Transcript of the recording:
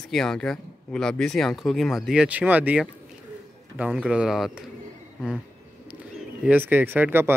इसकी आंख है, गुलाबी सी आंखों की मादी है, अच्छी मादी है। डाउन करो ज़रा हाथ। ये इसके एक साइड का।